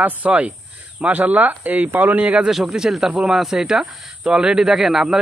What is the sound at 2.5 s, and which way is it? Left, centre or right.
Speech, centre.